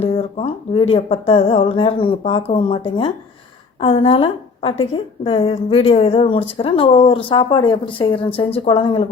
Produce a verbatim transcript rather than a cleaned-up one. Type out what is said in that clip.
இருக்கும். வீடியோ பத்தாது, அவ்வளோ நேரம் நீங்கள் பார்க்கவும் மாட்டீங்க. அதனால் பாட்டிக்கு இந்த வீடியோ ஏதோ முடிச்சுக்கிறேன். நான் ஒவ்வொரு சாப்பாடு எப்படி செய்கிறேன்னு செஞ்சு குழந்தைங்களுக்கு.